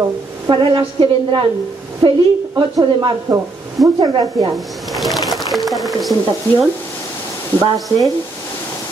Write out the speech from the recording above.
Para las que vendrán. Feliz 8 de marzo. Muchas gracias. Esta representación va a ser.